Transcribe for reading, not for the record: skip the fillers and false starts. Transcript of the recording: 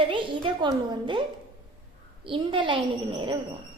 இதை கொண்டு வந்து இந்த லைனுக்கு நேரம் விடுவோம்.